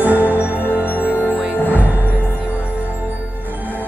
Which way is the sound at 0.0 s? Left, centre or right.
Right.